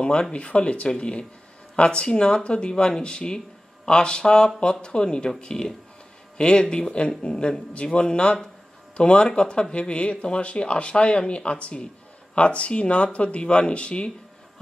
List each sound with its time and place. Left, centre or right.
0.0 s speech: left